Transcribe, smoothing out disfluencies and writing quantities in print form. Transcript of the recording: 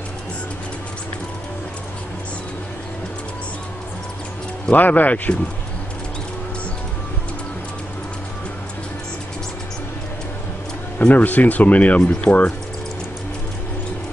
Live action. I've never seen so many of them before.